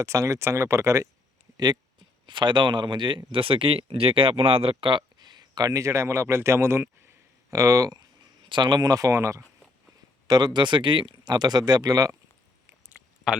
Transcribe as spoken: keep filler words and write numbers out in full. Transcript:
चांगले चांगल्या प्रकारे एक फायदा होणार. म्हणजे जसं की जे काही आपण अद्रक का काढणीच्या टायमाला आपल्याला त्यामधून चांगला मुनाफा होणार. तर जसं की आता सध्या आपल्याला.